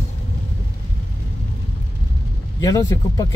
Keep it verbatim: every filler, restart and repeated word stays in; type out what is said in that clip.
Ya no se ocupa que